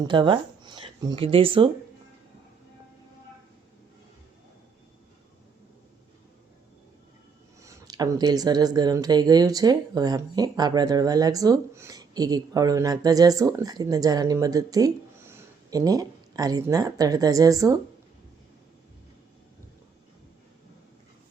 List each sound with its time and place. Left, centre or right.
0.0 s speech: centre
7.6 s speech: centre